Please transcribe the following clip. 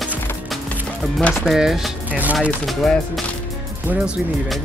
A mustache and Maya some glasses. What else we need, baby?